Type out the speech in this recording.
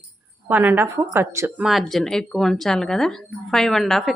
1.5 ఖర్చు, మార్జిన్ ఎక్కువ ఉంచాలి కదా. 5.5.